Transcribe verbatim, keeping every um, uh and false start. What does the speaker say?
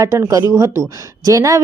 ઉદ્ઘાટન કર્યું હતું, જેના.